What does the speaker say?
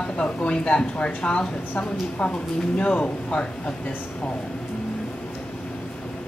About going back to our childhood. Some of you probably know part of this poem.